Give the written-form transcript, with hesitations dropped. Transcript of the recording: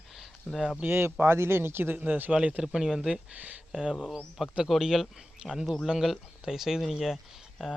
இந்த அப்படியே பாதியிலே நிற்கிது இந்த சிவாலய திருப்பணி வந்து. பக்த கோடிகள், அன்பு உள்ளங்கள், தயவுசெய்து நீங்கள்.